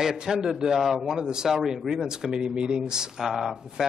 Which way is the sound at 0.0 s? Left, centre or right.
Centre.